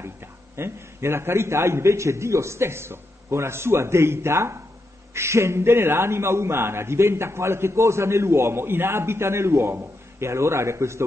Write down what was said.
Nella carità invece Dio stesso, con la sua deità, scende nell'anima umana, diventa qualche cosa nell'uomo, inabita nell'uomo. E allora da questo